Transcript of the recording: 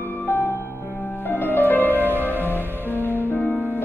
(no speech)